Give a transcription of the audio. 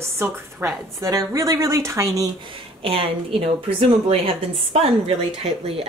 Silk threads that are really, really tiny and, you know, presumably have been spun really tightly.